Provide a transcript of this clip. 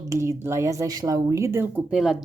Лідла. Я зайшла у Лідл, купила.